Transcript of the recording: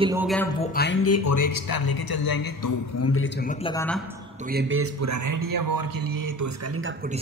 लोग हैं वो आएंगे और एक स्टार लेके चल जाएंगे, तो होम विलेज में मत लगाना। तो ये बेस पूरा रेडी है वॉर के लिए, तो इसका लिंक आपको।